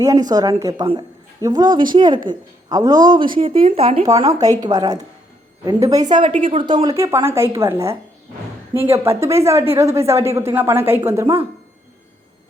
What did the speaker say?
பிரியாணி சோறான்னு கேட்பாங்க. இவ்வளோ விஷயம் இருக்குது. அவ்வளோ விஷயத்தையும் தாண்டி பணம் கைக்கு வராது. 2 பைசா வட்டிக்கு கொடுத்தவங்களுக்கே பணம் கைக்கு வரல. நீங்கள் 10 பைசா வட்டி 20 பைசா வட்டி கொடுத்தீங்கன்னா பணம் கைக்கு வந்துருமா?